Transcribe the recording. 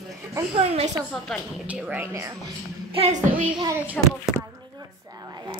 I'm pulling myself up on YouTube right now because we've had a trouble finding it, so I got.